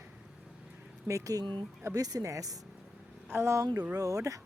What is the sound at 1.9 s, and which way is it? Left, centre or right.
Speech, right.